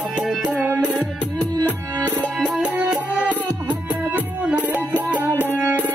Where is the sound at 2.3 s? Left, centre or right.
Centre.